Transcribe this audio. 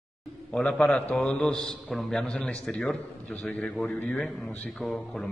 Hola para todos los colombianos en el exterior, yo soy Gregorio Uribe, músico colombiano.